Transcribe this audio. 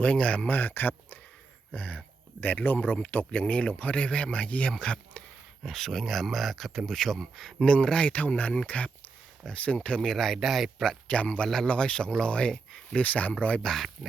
วยงามมากครับ แดดร่มลมตกอย่างนี้หลวงพ่อได้แวะมาเยี่ยมครับ สวยงามมากครับท่านผู้ชม1 ไร่เท่านั้นครับ ซึ่งเธอมีรายได้ประจำวันละ100 200หรือ300 บาทนะ